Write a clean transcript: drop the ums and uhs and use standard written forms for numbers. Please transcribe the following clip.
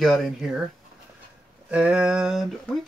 Got in here, and we